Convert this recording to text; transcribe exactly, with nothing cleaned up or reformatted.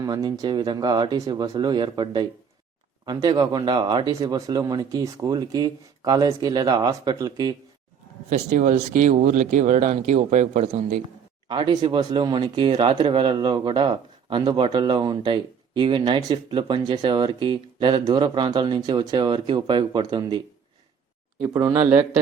అందించే విధంగా ఆర్టీసీ బస్సులు ఏర్పడ్డాయి. అంతేకాకుండా ఆర్టీసీ బస్సులు మనకి స్కూల్కి, కాలేజ్కి లేదా హాస్పిటల్కి, ఫెస్టివల్స్కి, ఊర్లకి వెళ్ళడానికి ఉపయోగపడుతుంది. ఆర్టీసీ బస్సులు మనకి రాత్రి వేళల్లో కూడా అందుబాటులో ఉంటాయి. ఇవి నైట్ షిఫ్ట్లో పనిచేసే వారికి లేదా దూర ప్రాంతాల నుంచి వచ్చేవారికి ఉపయోగపడుతుంది. ఇప్పుడున్న లేటెస్ట్.